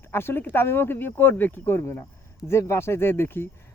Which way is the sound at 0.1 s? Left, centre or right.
Left.